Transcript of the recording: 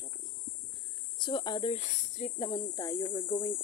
So, other street naman tayo. We're going.